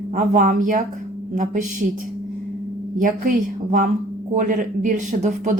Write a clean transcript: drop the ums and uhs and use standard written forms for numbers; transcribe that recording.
А вам як? Напишіть, який вам колір більше до вподоби.